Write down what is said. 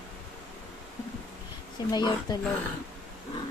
Si Mayor tulog.